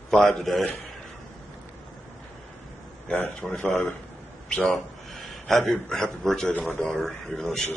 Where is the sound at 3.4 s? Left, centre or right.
Left.